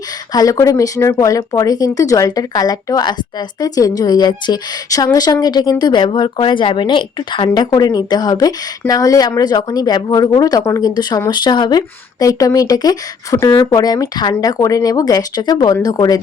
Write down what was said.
ভালো করে মেশানোর পরে পরে কিন্তু জলটার কালারটাও আস্তে আস্তে চেঞ্জ হয়ে যাচ্ছে। সঙ্গে সঙ্গে এটা কিন্তু ব্যবহার করা যাবে না, একটু ঠান্ডা করে নিতে হবে, না হলে আমরা যখনই ব্যবহার করব তখন কিন্তু সমস্যা হবে। তাই একটু আমি এটাকে ফোটানোর পরে আমি ঠান্ডা করে নেব, গ্যাসটাকে বন্ধ করে।